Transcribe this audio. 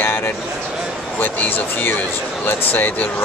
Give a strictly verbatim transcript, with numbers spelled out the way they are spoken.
Added with ease of use. Let's say the